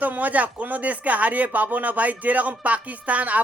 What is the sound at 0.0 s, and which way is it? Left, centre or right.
Speech, right.